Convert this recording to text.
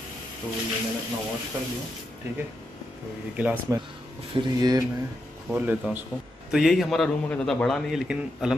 तो ये मैंने अपना वॉश कर लिया, ठीक है। तो ये गिलास में फिर ये मैं खोल लेता हूँ उसको। तो यही हमारा रूम है, ज़्यादा बड़ा नहीं है लेकिन।